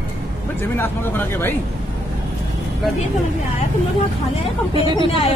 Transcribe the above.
भाई जमीन आसमान का फर्क है भाई। ये समझ में आया, तुम लोग यहाँ खाने आए, कंपेयर करने आए।